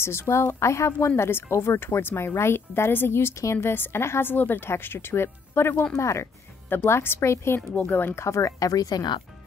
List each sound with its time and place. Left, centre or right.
0.0 s speech: left
5.9 s a woman's voice: left
8.2 s speech: left